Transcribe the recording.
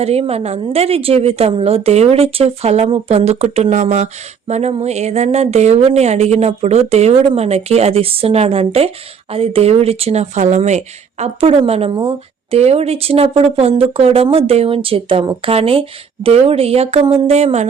మరి మనందరి జీవితంలో దేవుడిచ్చే ఫలము పొందుకుంటున్నామా? మనము ఏదన్నా దేవుణ్ణి అడిగినప్పుడు దేవుడు మనకి అది ఇస్తున్నాడంటే అది దేవుడిచ్చిన ఫలమే. అప్పుడు మనము దేవుడిచ్చినప్పుడు పొందుకోవడము దేవుని చిత్తము. కానీ దేవుడు ఇయ్యకముందే మన